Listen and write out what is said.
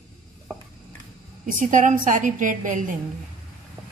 इसी तरह हम सारी ब्रेड बेल देंगे।